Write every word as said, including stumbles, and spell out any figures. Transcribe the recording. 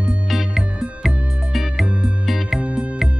(no speech)